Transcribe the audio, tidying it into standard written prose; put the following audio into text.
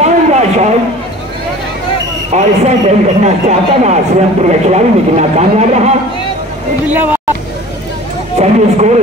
शानदार शॉट और इसे टर्न करना चाहता था सीलमपुर का खिलाड़ी, लेकिन नाकामयाब रहा। स्कोर।